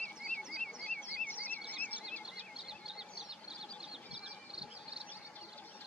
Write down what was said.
(no speech)